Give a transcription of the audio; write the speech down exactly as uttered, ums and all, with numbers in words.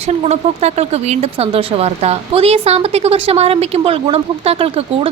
ഗുണഭോക്താക്കൾക്ക് വീണ്ടും സന്തോഷ വാർത്ത. പുതിയ സാമ്പത്തിക വർഷം ആരംഭിക്കുമ്പോൾ ഗുണഭോക്താക്കൾക്ക് കൂടുതൽ.